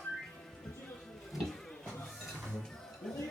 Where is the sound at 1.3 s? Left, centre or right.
Centre.